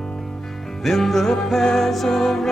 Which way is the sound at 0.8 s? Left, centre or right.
Centre.